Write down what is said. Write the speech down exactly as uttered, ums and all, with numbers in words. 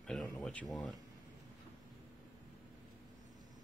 I don't know what you want.